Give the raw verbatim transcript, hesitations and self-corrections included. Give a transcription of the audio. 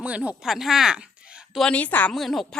หมื่นหกพันห้าร้อย ตัวนี้ สามหมื่นหกพัน